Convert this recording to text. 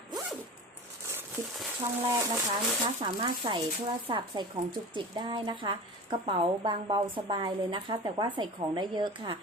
ซิปช่องแรกนะคะลูกค้าสามารถใส่โทรศัพท์ใส่ของจุกจิกได้นะคะ กระเป๋าบางเบาสบายเลยนะคะ แต่ว่าใส่ของได้เยอะค่ะ